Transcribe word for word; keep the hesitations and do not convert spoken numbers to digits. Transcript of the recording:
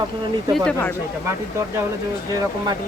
আপনারা নিতে পারবেন। নিতে পারবেন। সেটা মাটির দরজা হলে যে- যেরকম মাটির।